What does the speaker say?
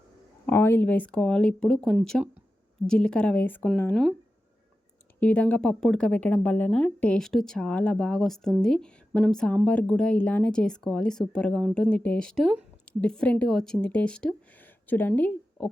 Oil వేసుకోవాలి. ఇప్పుడు కొంచెం జీలకర్ర వేసుకున్నాను. ఈ విధంగా పప్పు ఉడకబెట్టడం వలన టేస్ట్ చాలా బాగా వస్తుంది. మనం సాంబార్ కూడా ఇలానే చేసుకోవాలి, సూపర్గా ఉంటుంది టేస్ట్. డిఫరెంట్గా వచ్చింది టేస్ట్ చూడండి.